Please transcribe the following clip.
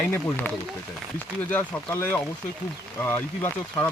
আইনে পরিণত করতে চাই। বৃষ্টি ভেজা সকালে অবশ্যই খুব ইতিবাচক সাড়া।